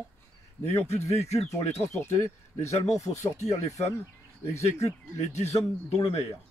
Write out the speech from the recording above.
N'ayant plus de véhicules pour les transporter, les Allemands font sortir les femmes et exécutent les 10 hommes dont le maire.